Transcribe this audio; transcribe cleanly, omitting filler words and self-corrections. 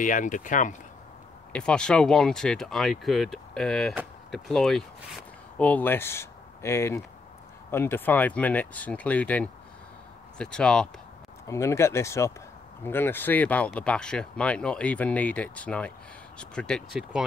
The end of camp. If I so wanted, I could deploy all this in under 5 minutes, including the tarp. I'm going to get this up. I'm going to see about the basher. Might not even need it tonight. It's predicted quite